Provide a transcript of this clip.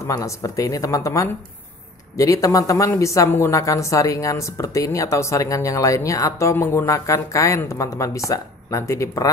Nah, seperti ini teman-teman. Jadi teman-teman bisa menggunakan saringan seperti ini atau saringan yang lainnya, atau menggunakan kain teman-teman bisa. Nanti diperas.